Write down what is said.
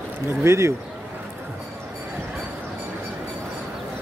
لك فيديو.